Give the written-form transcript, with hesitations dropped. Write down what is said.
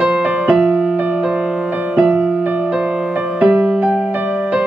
(no speech)